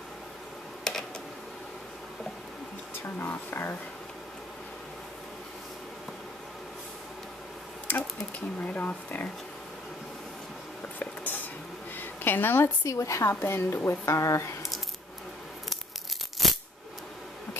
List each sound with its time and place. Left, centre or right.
3.2 s speech: left
7.9 s a sound: left
8.5 s speech: left
11.0 s a sound: left
12.8 s a woman's voice: left
13.8 s speech: left